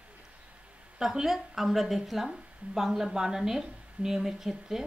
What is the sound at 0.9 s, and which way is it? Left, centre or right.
Speech, centre.